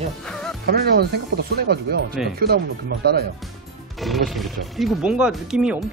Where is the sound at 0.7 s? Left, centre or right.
Right.